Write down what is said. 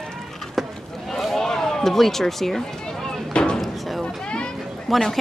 The bleachers here. So, 1 OK.